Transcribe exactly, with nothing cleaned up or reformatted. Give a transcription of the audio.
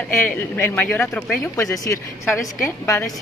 El, el mayor atropello, pues decir, ¿sabes qué? Va a decir.